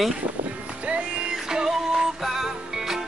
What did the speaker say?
Days go by.